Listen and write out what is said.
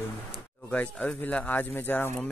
तो गाइस अभी फिलहाल आज मैं जा रहा हूँ मम्मी।